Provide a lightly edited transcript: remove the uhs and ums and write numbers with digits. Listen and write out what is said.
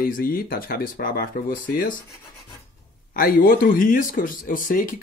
Aí, tá de cabeça para baixo para vocês. Aí outro risco, eu sei que